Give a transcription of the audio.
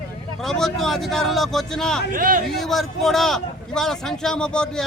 ప్రభుత్వం అధికారంలోకి వచ్చినా ఈ వరకు కూడా ఇవాళ సంక్షేమ బోర్డు.